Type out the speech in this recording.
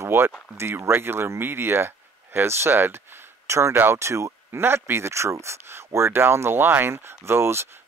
What the regular media has said turned out to not be the truth, where down the line those